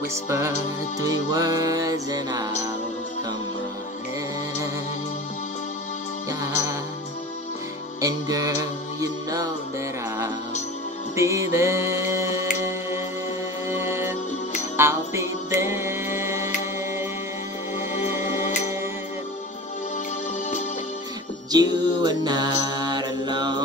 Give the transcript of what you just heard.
Whisper three words and I'll come running. Yeah. And girl, you know that I'll be there. I'll be there. You are not alone.